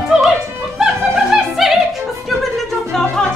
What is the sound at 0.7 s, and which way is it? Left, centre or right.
Opera, centre.